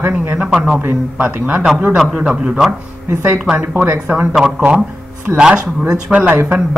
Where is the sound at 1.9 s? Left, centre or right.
Centre.